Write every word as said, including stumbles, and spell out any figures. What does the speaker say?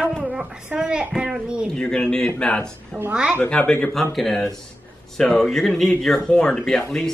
I don't want, some of it I don't need. You're gonna need, Mads. A lot? Look how big your pumpkin is. So you're gonna need your horn to be at least